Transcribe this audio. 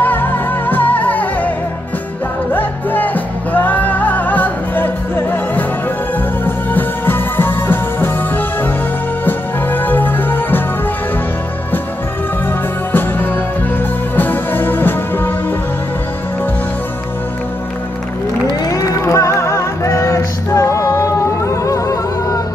Da lete, da lete. Ima nešto.